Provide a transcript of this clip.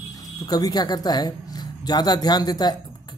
तो कवि क्या करता है, ज़्यादा ध्यान देता है।